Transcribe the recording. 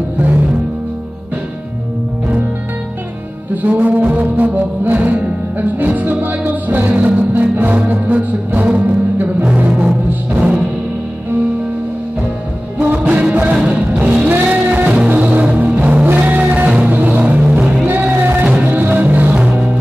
Het is oorlog dan wel vrede, er is niets dat mij kan schelen, ik hoef geen drank of drugs te kopen, ik heb het leven opgestoken. Want ik ben lichtelijk, lichtelijk, lichtelijk.